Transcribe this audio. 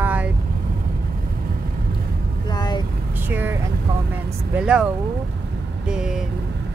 Like, share, and comments below. Then,